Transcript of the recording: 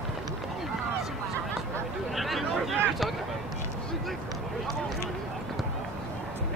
What are you talking about?